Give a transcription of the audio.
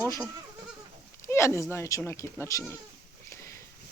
Можу. Я не знаю, чи вона кітна, чи ні.